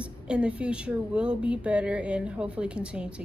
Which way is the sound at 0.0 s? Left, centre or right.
Centre.